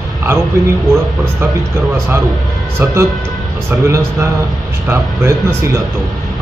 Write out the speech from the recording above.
આરોપીની ઓળખ પ્રસ્થાપિત કરવા સારું સતત સર્વેલન્સના સ્ટાફ પ્રયત્નશીલ હતો.